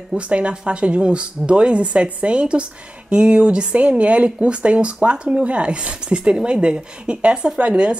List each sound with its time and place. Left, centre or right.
0.3 s speech: right